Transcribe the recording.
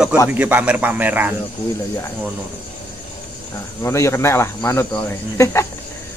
Gur nggih pamer-pameran. Ya kuwi lho ya. Ngono. Nah, ngono ya kena lah, manut wae.